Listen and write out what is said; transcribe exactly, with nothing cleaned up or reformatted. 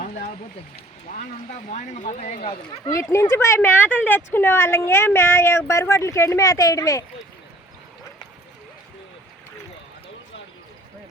ఇటు నుంచి పోయి మేతలు తెచ్చుకునే వాళ్ళంగే మే బరిగొడ్లకి ఎండు మేత వేయడమే.